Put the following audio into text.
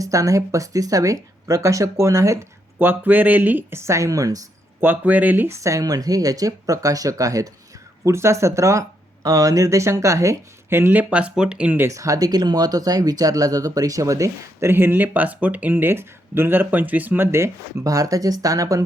स्थान आहे 35वे. प्रकाशक कोण आहेत? क्वाक्वेरेली सायमंड्स. क्वाक्वेरेली सायमंड्स हे याचे प्रकाशक आहेत. पुढचा 17 निर्देशांक आहे Henle passport index. हा देखील महत्त्वाचा आहे, विचारला जातो परीक्षेमध्ये. तर Henle passport index 2025मध्ये भारताचे स्थान आपण